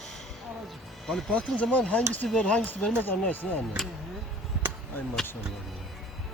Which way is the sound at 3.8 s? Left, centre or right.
Centre.